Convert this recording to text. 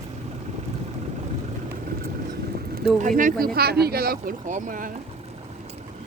ดูวิว นั่นคือพระที่กำลังขนของมานะ